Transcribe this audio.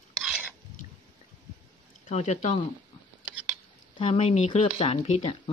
เขาจะต้อง ถ้าไม่มีเคลือบสารพิษอ่ะ